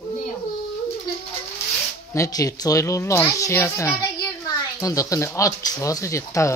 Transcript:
Neb tsis txua ib lub loj siab xwb. Lub ntawd koj nws ob tshuav xwb ces tawg.